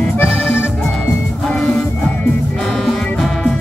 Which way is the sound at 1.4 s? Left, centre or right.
Centre.